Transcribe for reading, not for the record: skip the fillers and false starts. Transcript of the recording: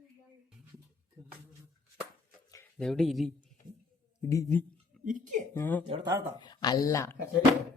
എവിടെ ഇരി ഇരി ഇരി. അല്ല.